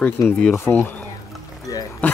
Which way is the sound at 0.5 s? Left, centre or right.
Left.